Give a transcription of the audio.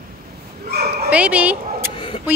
Baby, will